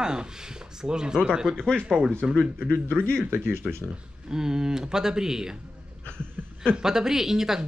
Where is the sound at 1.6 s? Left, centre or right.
Centre.